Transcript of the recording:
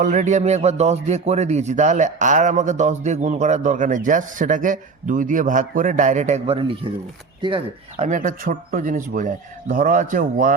Already আমি একবার 10 দিয়ে করে দিয়েছি, তাহলে আর আমাকে 10 দিয়ে গুণ করার দরকার নেই, জাস্ট সেটাকে 2 দিয়ে ভাগ করে ডাইরেক্ট একবারে লিখে দেবো, ঠিক আছে? আমি একটা ছোট্ট জিনিস বোঝাই। ধরো আছে।